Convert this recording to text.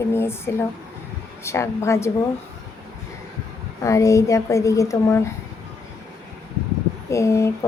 নিয়ে এসেছিলো, শাক ভাজবো। আর এই দেখো এদিকে তোমার।